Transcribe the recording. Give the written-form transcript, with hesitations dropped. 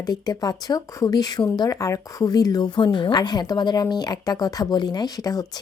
দেখতে পাচ্ছ খুবই সুন্দর আর খুবই লোভনীয়। আর হ্যাঁ, তোমাদের আমি একটা কথা বলি নাই, সেটা হচ্ছে